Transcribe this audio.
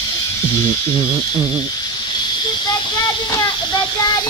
Beceri.